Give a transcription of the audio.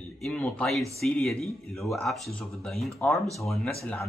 ال immotile cilia دي اللي هو absence of ال dynein arms هو الناس اللي عندها.